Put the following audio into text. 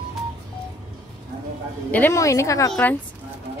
Dede mau ini Kakak Crunch?